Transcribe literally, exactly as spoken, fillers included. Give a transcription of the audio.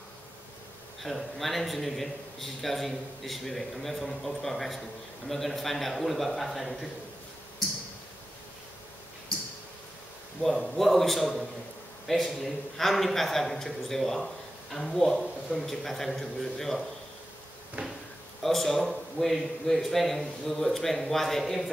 Hello, my name is Anujan, this is Gauzine, this is Vivek, and we're from Oaks Park High School, and we're going to find out all about Pythagorean triples. Well, what are we solving here? Basically, how many Pythagorean triples there are, and what a primitive Pythagorean triples there are. Also, we're, we're explaining, we will explain why they're infinite.